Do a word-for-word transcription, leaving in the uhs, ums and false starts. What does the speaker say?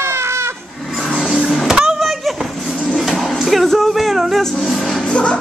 Oh my God. I gotta zoom in on this one.